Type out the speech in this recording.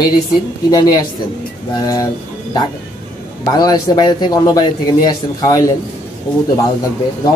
Medicine কিনে নিয়ে আসছেন, বাংলাদেশের বাইরে থেকে অন্য বাইরে থেকে নিয়ে আসছেন, খাওয়াইলেন, কবুতর ভালো থাকবে।